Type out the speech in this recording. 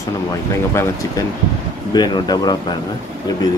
நம்ம வாங்கிக்கலாம். இங்கே பாருங்கள், சிக்கன் பிரியாணியோட டபரா பாருங்கள் எப்படி.